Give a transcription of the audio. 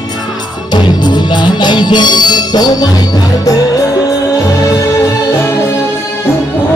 लानायजों समायथारदों।